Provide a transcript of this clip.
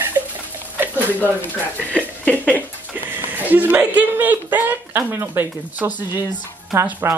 Because it gotta be cracked. She's making me bacon. I mean, not bacon. Sausages, hash brown.